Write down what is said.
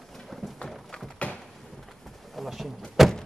La Chine.